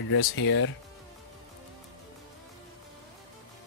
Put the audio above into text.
Address here.